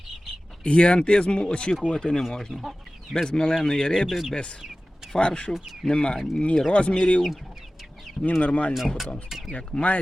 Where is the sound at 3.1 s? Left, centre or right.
Centre.